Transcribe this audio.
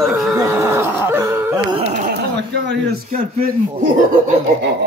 Oh my god, he just got bitten.